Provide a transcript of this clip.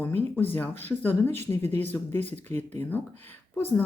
Узявши за одиничний відрізок 10 клітинок, позначимо.